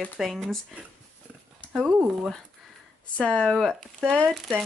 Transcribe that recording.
Of things. Ooh, so third thing.